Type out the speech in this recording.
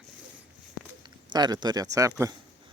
Територія церкви.